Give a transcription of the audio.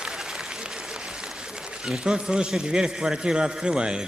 И тут, слышу, дверь в квартиру открывает.